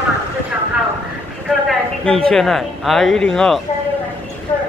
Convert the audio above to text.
逆线内 R102。